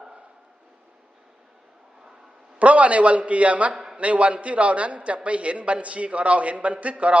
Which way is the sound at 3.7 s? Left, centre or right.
Centre.